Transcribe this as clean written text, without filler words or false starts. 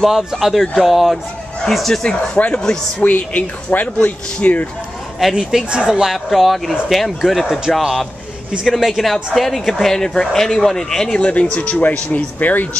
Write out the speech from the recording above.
Loves other dogs. He's just incredibly sweet, incredibly cute, and he thinks he's a lapdog, and he's damn good at the job. He's going to make an outstanding companion for anyone in any living situation. He's very